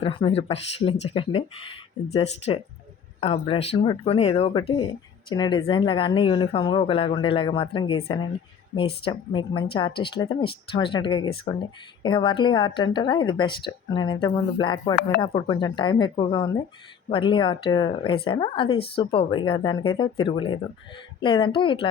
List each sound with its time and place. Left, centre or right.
0.0 s speech: left